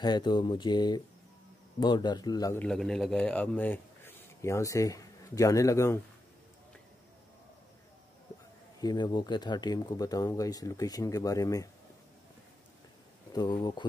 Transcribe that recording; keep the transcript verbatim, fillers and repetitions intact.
है तो मुझे बहुत डर लग, लगने लगा है। अब मैं यहाँ से जाने लगा हूँ। ये मैं वो क्या था टीम को बताऊँगा इस लोकेशन के बारे में, तो वो खुद।